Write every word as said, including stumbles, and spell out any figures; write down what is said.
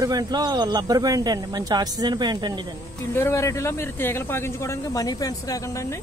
Pant లో rubber pant అండి, మంచి ఆక్సిజన్ ప్యాంట్ అండి ఇదండి. ఇండోర్ వెరైటీలో మీరు తీగలు పాకించుకోవడానికి మనీ ప్యాంట్స్ కాకుండా అండి.